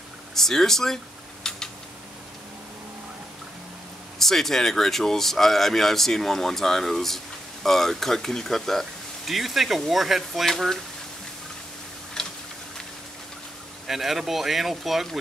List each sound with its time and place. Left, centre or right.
0.3 s a sound: centre
4.2 s speech: centre
12.2 s tick-tock: centre
13.8 s speech: centre